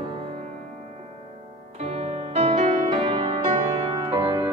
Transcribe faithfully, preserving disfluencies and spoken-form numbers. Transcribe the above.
(no speech)